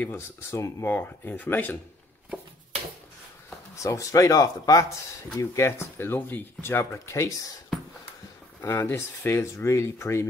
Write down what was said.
Give us some more information. So straight off the bat, you get a lovely Jabra case, and this feels really premium.